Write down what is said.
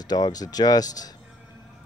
Dogs adjust.